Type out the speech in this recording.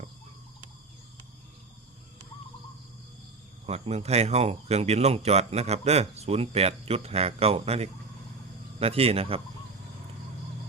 ฮอดเมืองไทยเฮาเครื่องบินลงจอดนะครับเด้อ 08.59 นาทีนะครับ